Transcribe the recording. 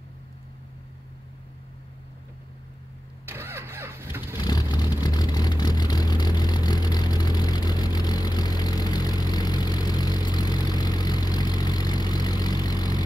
(no speech)